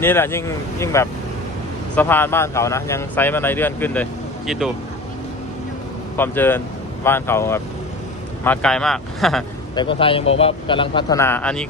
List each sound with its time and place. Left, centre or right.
0.0 s speech: centre
6.1 s speech: centre
9.7 s speech: centre